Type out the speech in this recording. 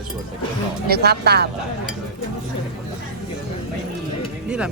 นึกภาพตาม นี่แหละ